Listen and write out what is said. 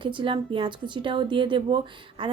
রেখেছিলাম পেঁয়াজ কুচিটাও দিয়ে দেব। আর